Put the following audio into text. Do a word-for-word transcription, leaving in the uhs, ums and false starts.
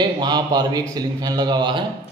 वहाँ पर भी एक सीलिंग फैन लगा हुआ है।